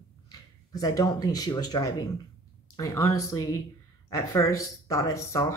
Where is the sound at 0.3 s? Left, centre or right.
Centre.